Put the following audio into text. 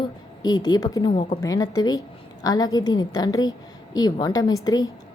ఈ దీపకి నువ్వు ఒక మేనత్తవి, అలాగే దీని తండ్రి ఈ వంట మేస్త్రి.